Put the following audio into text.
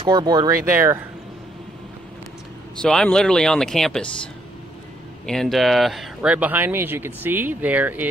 Scoreboard right there. So I'm literally on the campus. And right behind me, as you can see, there